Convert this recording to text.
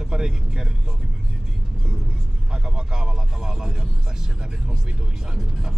Parikin kertoo aika vakavalla tavalla, jotta sillä nyt on vituillaan.